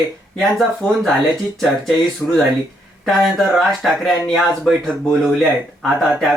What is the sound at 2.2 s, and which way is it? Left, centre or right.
Speech, left.